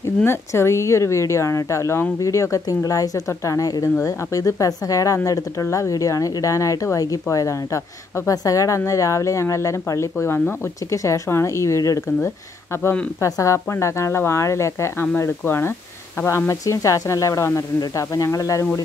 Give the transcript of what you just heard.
ഇന്ന് ചെറിയൊരു വീഡിയോ ആണ് കേട്ടോ. ലോങ് വീഡിയോ ഒക്കെ തിങ്കളാഴ്ച തൊട്ടാണ് ഇടുന്നത്. അപ്പോൾ ഇത് പെസഹയുടെ അന്ന് എടുത്തിട്ടുള്ള വീഡിയോ ആണ്, ഇടാനായിട്ട് വൈകിപ്പോയതാണ് കേട്ടോ. അപ്പോൾ പെസഹയുടെ അന്ന് രാവിലെ ഞങ്ങളെല്ലാവരും പള്ളിയിൽ പോയി വന്നു. ഉച്ചയ്ക്ക് ശേഷമാണ് ഈ വീഡിയോ എടുക്കുന്നത്. അപ്പം പെസഹാപ്പം ഉണ്ടാക്കാനുള്ള വാഴയിലൊക്കെ അമ്മ എടുക്കുവാണ്. അപ്പോൾ അമ്മച്ചിയും ചാച്ചനെല്ലാം ഇവിടെ വന്നിട്ടുണ്ട് കേട്ടോ. അപ്പോൾ ഞങ്ങളെല്ലാവരും കൂടി.